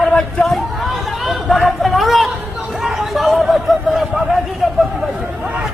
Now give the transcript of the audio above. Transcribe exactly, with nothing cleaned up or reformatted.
বাচ্চাই। শালার বাচ্চা, তারা বাগাদি সম্পত্তি পাইছে।